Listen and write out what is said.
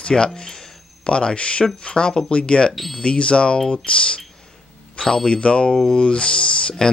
yet. But I should probably get these out, probably those, and